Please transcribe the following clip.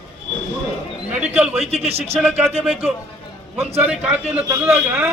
Medical ವೈದ್ಯಕೀಯ ಶಿಕ್ಷಣ ಖಾತೆ ಬೇಕು. ಒಂದ್ಸಾರಿ ಖಾತೆಯನ್ನು ತೆಗೆದಾಗ.